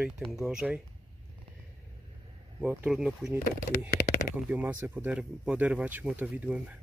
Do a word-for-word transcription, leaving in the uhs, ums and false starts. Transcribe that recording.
Tym gorzej, bo trudno później taki, taką biomasę poder- poderwać motowidłem.